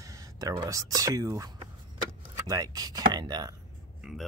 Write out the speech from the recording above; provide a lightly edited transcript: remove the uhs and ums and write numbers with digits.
There was two, like, kinda